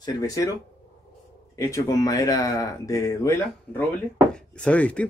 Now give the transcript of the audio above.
Cervecero, hecho con madera de duela, roble. Sabe distinto.